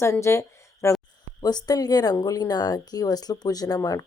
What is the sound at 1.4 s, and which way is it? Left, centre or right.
Speech, left.